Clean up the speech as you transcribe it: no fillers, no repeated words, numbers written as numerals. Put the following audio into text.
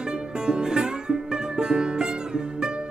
(no speech)